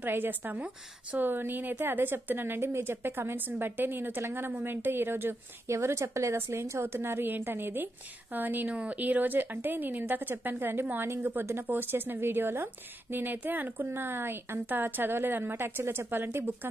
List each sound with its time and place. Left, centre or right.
0.0 s a woman's voice: right
5.7 s a woman's voice: right